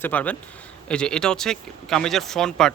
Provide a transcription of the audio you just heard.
পারবেন। এই যে এটা হচ্ছে কামিজের ফ্রন্ট পার্ট।